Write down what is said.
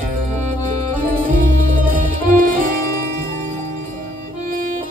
(no speech)